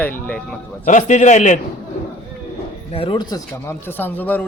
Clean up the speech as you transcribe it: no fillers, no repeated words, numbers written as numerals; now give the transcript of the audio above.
राहिलेले आहेत महत्वाचे. रस्तेच राहिले आहेत. नाही, रोडचंच काम आमचं सांजोबा रोड.